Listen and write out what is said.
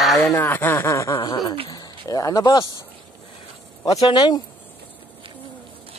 Ayan na. Ano, boss? What's your name?